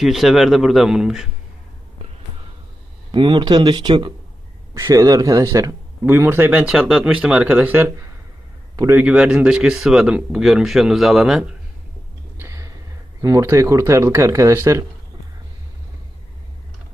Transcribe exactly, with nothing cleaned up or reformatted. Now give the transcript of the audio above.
İki üç sefer de buradan vurmuş. Bu yumurtanın dışı çok şöyle arkadaşlar. Bu yumurtayı ben çatlatmıştım arkadaşlar. Buraya güvercin dışkısı sıvadım bu görmüş olduğunuz alana. Yumurtayı kurtardık arkadaşlar.